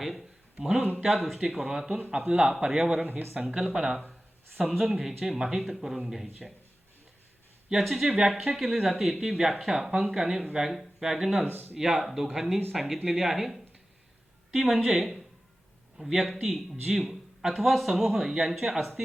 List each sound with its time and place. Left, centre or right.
0.0 s speech: centre; by 2.6 s right
2.6 s speech: centre
3.0 s speech: right
3.8 s speech: centre
7.7 s speech: centre
11.4 s speech: right
11.7 s speech: centre
16.4 s speech: centre